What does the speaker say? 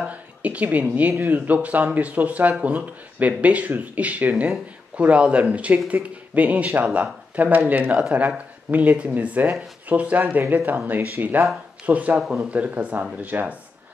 2791 sosyal konut ve 500 iş yerinin kurallarını çektik ve inşallah temellerini atarak milletimize sosyal devlet anlayışıyla sosyal konutları kazandıracağız.